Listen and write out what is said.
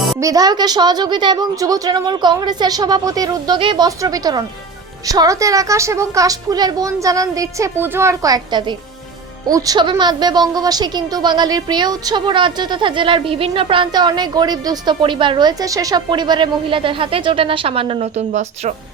বিধায়কের সহযোগিতা এবং যুব তৃণমূল কংগ্রেসের সভাপতির উদ্যোগে বস্ত্র বিতরণ। শরতের আকাশ এবং কাশফুলের বন জানান দিচ্ছে পুজো আর কয়েকটা দিন। উৎসবে মাতবে বঙ্গবাসী, কিন্তু বাঙালির প্রিয় উৎসব ও রাজ্য তথা জেলার বিভিন্ন প্রান্তে অনেক গরিব দুস্থ পরিবার রয়েছে। সেসব পরিবারের মহিলাদের হাতে জোটে না সামান্য নতুন বস্ত্র।